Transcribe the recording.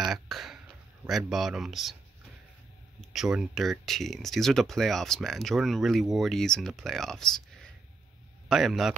Back, red bottoms, Jordan 13s. These are the playoffs, man. Jordan really wore these in the playoffs. I am not.